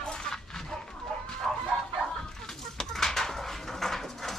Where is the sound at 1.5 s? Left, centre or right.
Centre.